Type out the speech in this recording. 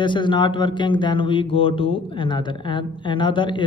This is not working, then we go to another, and another